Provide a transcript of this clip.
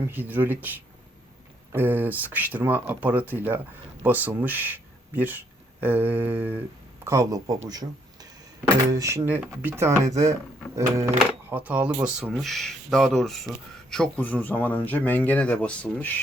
Hidrolik sıkıştırma aparatıyla basılmış bir kablo pabucu. Şimdi bir tane de hatalı basılmış, daha doğrusu çok uzun zaman önce mengene de basılmış.